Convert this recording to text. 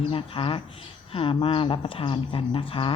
นะคะ หามารับประทานกันนะคะ